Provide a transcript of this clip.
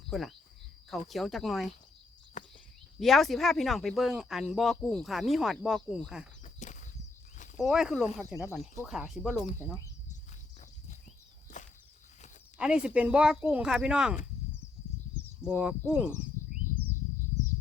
พุ่นล่ะ เขาเขียวจักหน่อย เดี๋ยวสิพาพี่น้องไปเบิ่งอันบ่อกุ้งค่ะ มีหอดบ่อกุ้งค่ะ โอ้ยคือลมคักเถอะนะบัดนี้ผู้ขาสิบ่ลมเถอะเนาะ อันนี้สิเป็นบ่อกุ้งค่ะพี่น้อง บ่อกุ้ง